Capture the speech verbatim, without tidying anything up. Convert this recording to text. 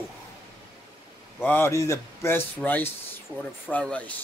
Wow, this is the best rice for the fried rice.